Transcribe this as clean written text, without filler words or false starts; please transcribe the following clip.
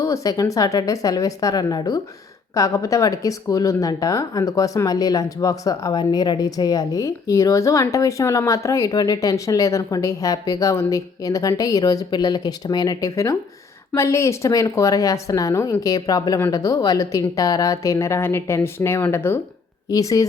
Second Saturday సెలవిస్తారన్నాడు. కాకపోతే వాడికి school ఉందంట, అందుకోసం మళ్ళీ లంచ్ బాక్స్ అవన్నీ రెడీ చేయాలి. ఈరోజు వంట విషయంలో మాత్రం ఎటువంటి టెన్షన్ లేదనుకోండి, హ్యాపీగా ఉంది. ఎందుకంటే ఈరోజు పిల్లలకి ఇష్టమైన టిఫిను, మళ్ళీ ఇష్టమైన కూర చేస్తున్నాను. ఇంకే ప్రాబ్లం ఉండదు. వాళ్ళు తింటారా తినరా అని టెన్షనే ఉండదు. ఈ సీజన్.